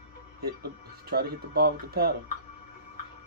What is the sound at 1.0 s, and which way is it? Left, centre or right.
Speech, right.